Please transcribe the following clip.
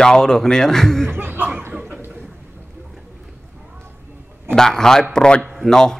ចោលដូចគ្នាណា ដាក់ហើយប្រុចនោះ។